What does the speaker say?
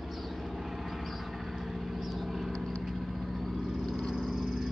(no speech)